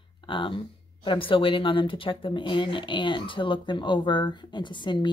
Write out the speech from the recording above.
But I'm still waiting on them to check them in and to look them over and to send me